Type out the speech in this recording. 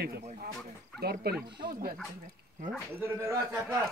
Doar pe link. Doar pe link.